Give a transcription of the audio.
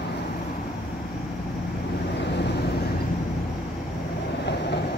(no speech)